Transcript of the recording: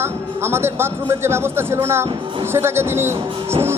আমাদের বাথরুমের যে ব্যবস্থা ছিল না, সেটাকে তিনি সুন্দর।